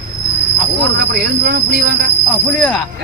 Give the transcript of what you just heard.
ஒவ்வொரு அப்புறம் எழுந்துருவாங்க புளி வாங்க. புளியரா.